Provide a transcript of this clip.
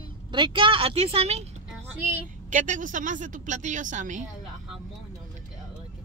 ¿Rica? ¿A ti, Sammy? Sí. ¿Qué te gustó más de tu platillo, Sammy? El jamón o lo que.